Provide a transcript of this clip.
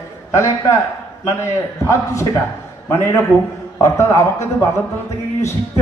তাহলে একটা মানে ভাবছি সেটা মানে এরকম, অর্থাৎ আমাকে তো বাদলতলা থেকে কিছু শিখতে।